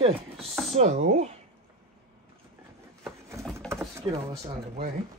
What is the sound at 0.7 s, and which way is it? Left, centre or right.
Speech, centre.